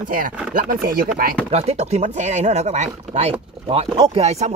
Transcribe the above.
Xe nè, lắp bánh xe vô các bạn. Rồi tiếp tục thêm bánh xe đây nữa nè các bạn. Đây, rồi ok xong.